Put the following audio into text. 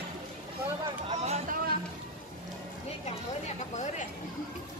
Bơ bơ bơ tao.នេះកាបឺនេះកាបឺនេះ។